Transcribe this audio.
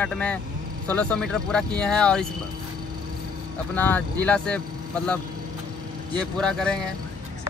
में 1600 मीटर पूरा किए हैं और इस अपना जिला से मतलब ये पूरा करेंगे।